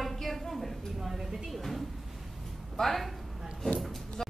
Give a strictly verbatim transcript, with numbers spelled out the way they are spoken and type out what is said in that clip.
Cualquier número. Y no hay repetido, ¿no? ¿Vale? Vale.